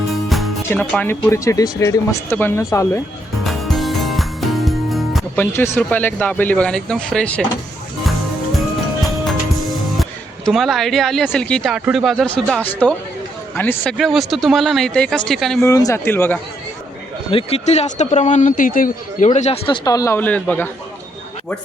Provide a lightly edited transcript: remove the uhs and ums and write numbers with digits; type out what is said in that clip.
ना पाणीपुरीची dish ready, मस्त बनणं चालू आहे. 25 रुपयाला एक दाबेली बघा आणि एकदम फ्रेश आहे. तुम्हाला आयडिया आली असेल की इथे आठवडी बाजारसुद्धा असतो आणि सगळ्या वस्तू तुम्हाला नाही ते एकाच ठिकाणी मिळून जातील बघा. म्हणजे किती जास्त प्रमाणात इथे एवढे जास्त स्टॉल लावलेले आहेत बघा.